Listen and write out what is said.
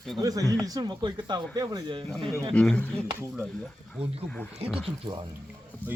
그래서 이미 술 먹고 있겠다고 빼버리지. 이거 좋을 날이야? 뭐 이거 뭐 해도 들 줄 아네.